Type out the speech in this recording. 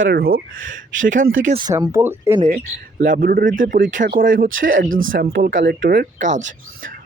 হোক, সেখান থেকে স্যাম্পল এনে ল্যাবরেটরিতে পরীক্ষা করাই হচ্ছে একজন স্যাম্পল কালেক্টরের কাজ।